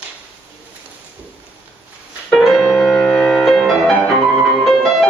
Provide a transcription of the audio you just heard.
(no speech)